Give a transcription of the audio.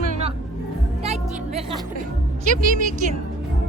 หนึ่งเนาะ ได้กลิ่นไหมคะ คลิปนี้มีกลิ่น